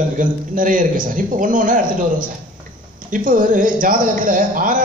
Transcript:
நிறைய இருக்குது சார். இப்போ ஒன்று ஒன்றா எடுத்துகிட்டு வருவோம் சார். இப்போ ஒரு ஜாதகத்தில் 6ஆம்